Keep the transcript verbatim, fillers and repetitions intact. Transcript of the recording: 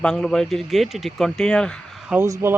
Bungalow বাড়িটির gate, এটি container house বলা।